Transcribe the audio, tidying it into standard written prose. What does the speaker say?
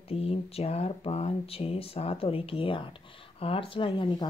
3 4 5 6 7 और एक ये 8, 8 सिलाइयाँ निकाल।